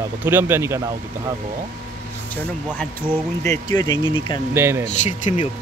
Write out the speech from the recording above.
하고 돌연변이가 나오기도 하고. 저는 뭐 한 두어 군데 뛰어다니니까 네네네. 쉴 틈이.